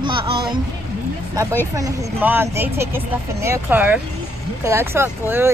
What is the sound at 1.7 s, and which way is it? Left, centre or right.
Speech, centre.